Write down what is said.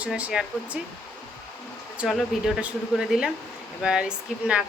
সঙ্গে শেয়ার করছি। চলো ভিডিওটা শুরু করে দিলাম, এবার স্কিপ না।